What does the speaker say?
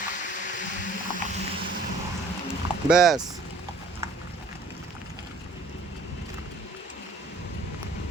ব্যাস।